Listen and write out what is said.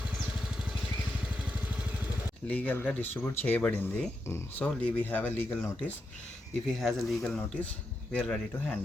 లీగల్గా distribute చేయబడింది. So we have a legal notice. If he has a legal notice, we are ready to hand.